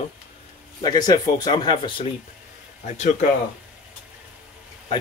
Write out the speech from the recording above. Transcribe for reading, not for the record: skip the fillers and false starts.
Like I said, folks, I'm half asleep. I took